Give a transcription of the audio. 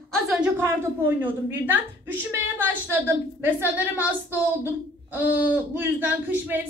Az önce kartopu oynuyordum birden. Üşümeye başladım ve sanırım hasta oldum. Bu yüzden kış mevsimi.